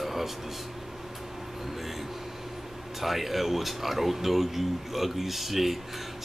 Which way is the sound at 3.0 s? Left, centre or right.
Centre.